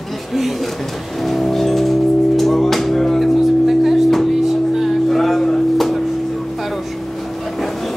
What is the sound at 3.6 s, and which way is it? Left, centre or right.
Music, centre.